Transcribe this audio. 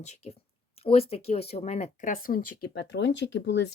Ось такі ось у мене красунчики-патрончики були.